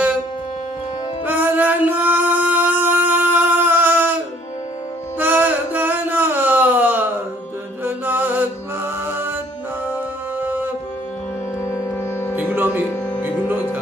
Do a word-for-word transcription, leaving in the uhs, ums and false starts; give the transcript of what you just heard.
এগুলো আমি বিভিন্ন।